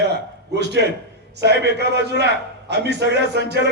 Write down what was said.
गोष्टी आहेत साहेब. एका बाजूला आम्ही सगळ्या संचालक.